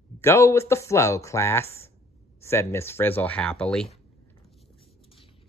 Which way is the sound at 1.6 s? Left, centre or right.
Left.